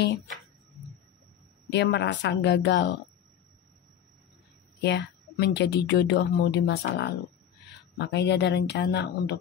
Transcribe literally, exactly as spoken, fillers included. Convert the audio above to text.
Dia merasa gagal ya menjadi jodohmu di masa lalu. Makanya dia ada rencana untuk